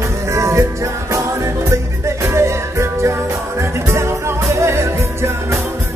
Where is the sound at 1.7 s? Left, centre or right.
Right.